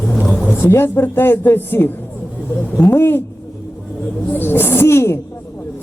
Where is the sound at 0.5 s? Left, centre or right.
Left.